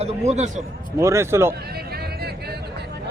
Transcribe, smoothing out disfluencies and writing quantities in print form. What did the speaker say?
ಅದು ಮೂರನೇ ಸಲ. ಮೂರನೇ ಸುಲು.